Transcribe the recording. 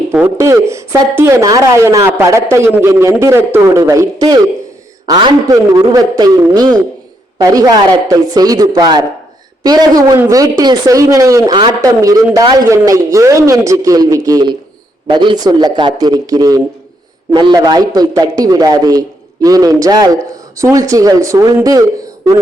போட்டு சத்திய நாராயணா படத்தையும் என் எந்திரத்தோடு வைத்து ஆண் பெண் உருவத்தை நீ பரிகாரத்தை செய்து பார். பிறகு உன் வீட்டில் செய்வினையின் ஆட்டம் இருந்தால் என்னை ஏன் என்று கேள்வி கேள். பதில் சொல்ல காத்திருக்கிறேன். நல்ல வாய்ப்பை தட்டி விடாதே. ஏனென்றால் சூழ்ச்சிகள் சூழ்ந்து உன்